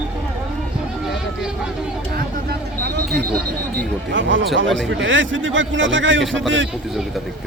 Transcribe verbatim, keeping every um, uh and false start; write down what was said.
কি গতি, কি গতি, মনে হচ্ছে অলিম্পিক অলিম্পিকের সাঁতারের প্রতিযোগিতা দেখতে।